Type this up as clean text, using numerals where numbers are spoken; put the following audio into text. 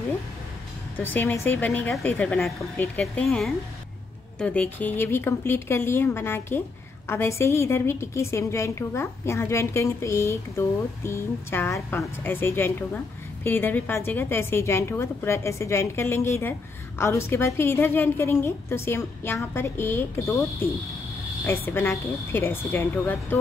हुए तो सेम ऐसे ही बनेगा। तो इधर बना कंप्लीट करते हैं। तो देखिए ये भी कंप्लीट कर लिए हम बना के। अब ऐसे ही इधर भी टिक्की सेम ज्वाइंट होगा। यहाँ ज्वाइंट करेंगे तो 1 2 3 4 5 ऐसे ही ज्वाइंट होगा। फिर इधर भी 5 जगह तो ऐसे ही ज्वाइंट होगा। तो पूरा ऐसे ज्वाइंट कर लेंगे इधर, और उसके बाद फिर इधर ज्वाइंट करेंगे तो सेम यहाँ पर 1 2 3 ऐसे बना के फिर ऐसे ज्वाइंट होगा। तो।